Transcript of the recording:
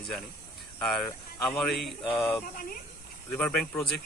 জানি। আর আমার এই river bank project.